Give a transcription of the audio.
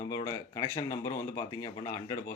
நம்மளோட கனெக்ஷன் நம்பரும் வந்து பார்த்தீங்க அப்படின்னா 100.